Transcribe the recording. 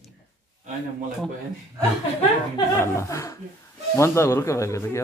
होइन, मलाई कोही नि। ल, मन त हुरुक्कै भएको छ कि।